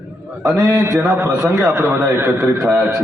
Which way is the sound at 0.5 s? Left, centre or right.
Right.